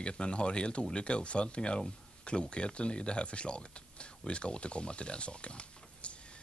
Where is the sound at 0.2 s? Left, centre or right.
Left.